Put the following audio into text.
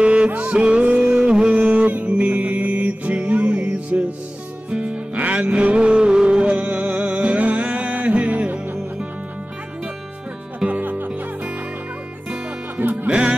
So help me, Jesus, I know what I am. But now.